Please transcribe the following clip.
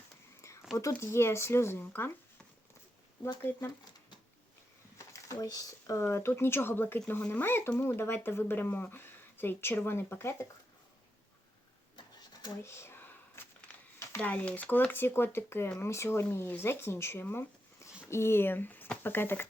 Отут є сльозинка блакитна. Ось. Тут нічого блакитного немає, тому давайте виберемо цей червоний пакетик. Ось. Далі, з колекції котики ми сьогодні її закінчуємо. І пакетик.